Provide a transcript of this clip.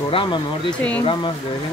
Programas, mejor dicho, programas de vez en